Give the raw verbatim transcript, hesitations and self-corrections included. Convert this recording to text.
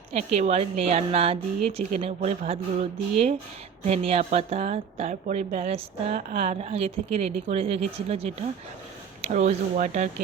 একেবারে লেয়ার না দিয়ে চিকেনের উপরে ভাতগুলো দিয়ে ধনিয়া পাতা, তারপরে বেরেস্তা আর আগে থেকে রেডি করে রেখেছিল যেটা রোজ ওয়াটার।